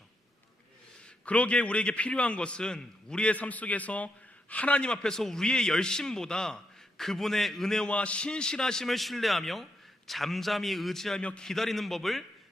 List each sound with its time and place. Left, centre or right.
1.2 s a man's voice: left; by 7.9 s centre
7.9 s a man's voice: left; by 11.2 s centre
11.2 s a man's voice: left
11.4 s a man's voice: centre